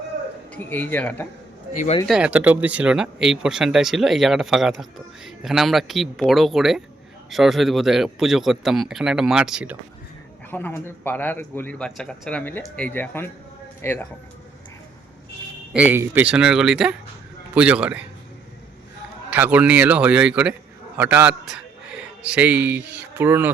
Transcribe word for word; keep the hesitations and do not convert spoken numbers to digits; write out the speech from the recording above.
ঠিক এই জায়গাটা, এই বাড়িটা এতটা অবধি ছিল না, এই পোর্শনটাই ছিল, এই জায়গাটা ফাঁকা থাকতো। এখানে আমরা কি বড় করে সরস্বতী পুজো করতাম, এখানে একটা মাঠ ছিল। এখন আমাদের পাড়ার গলির বাচ্চা কাচ্চারা মিলে এই যে এখন এই দেখো, এই পেছনের গলিতে পুজো করে। ঠাকুর নিয়ে এলো হই হই করে। হঠাৎ সেই পুরনো।